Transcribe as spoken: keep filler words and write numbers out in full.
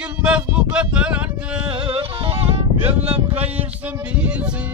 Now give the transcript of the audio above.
Çekilmez bu kadar dert. Mevlam kayırsın bizi.